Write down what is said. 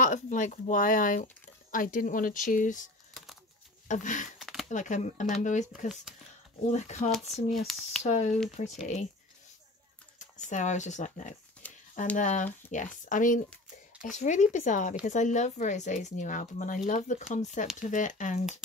Part of like why I didn't want to choose a member is because all their cards to me are so pretty. So I was just like, no. And yes, I mean, it's really bizarre because I love Rosé's new album and I love the concept of it, and